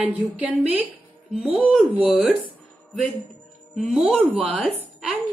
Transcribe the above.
And you can make more words with more vowels and